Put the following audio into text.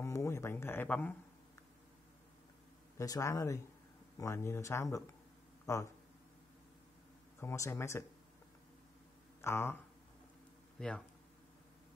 Không muốn thì bạn có thể bấm để xóa nó đi, mà như là xóa không được rồi, không có send message đó, thấy không?